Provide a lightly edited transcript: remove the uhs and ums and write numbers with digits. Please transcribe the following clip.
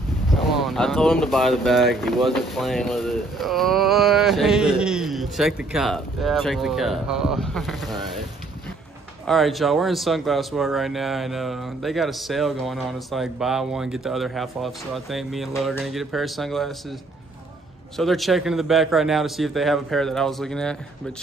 Come on now. I told him to buy the bag. He wasn't playing with it. Oh, Check the cop. Yeah, check the cop. All right. All right, y'all. We're in Sunglass World right now, and they got a sale going on. It's like buy one, get the other half off. So I think me and Lo are gonna get a pair of sunglasses. So they're checking in the back right now to see if they have a pair that I was looking at. But